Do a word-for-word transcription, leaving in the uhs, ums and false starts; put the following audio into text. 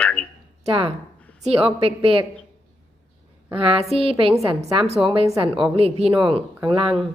จ้า สี่ออกแปลกๆ หาสี่ไปจั่งซั่น สามสองไปจั่งซั่น ออกเลขพี่น้องข้างล่าง